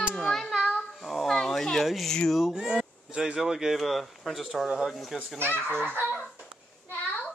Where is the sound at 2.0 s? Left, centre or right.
Centre.